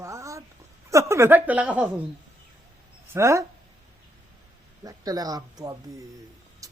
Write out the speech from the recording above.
বেলেগ তেলেকা চাচোন। হে? বেলেগ তেলেকা বাবি।